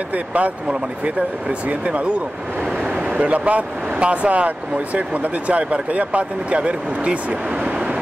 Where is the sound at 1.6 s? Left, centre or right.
Right.